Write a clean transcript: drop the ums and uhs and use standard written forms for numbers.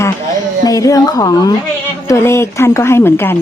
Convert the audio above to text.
ในเรื่องของตัวเลขท่านก็ให้เหมือนกัน